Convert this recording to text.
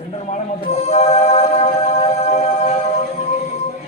மாலை மாத்தட்டும்.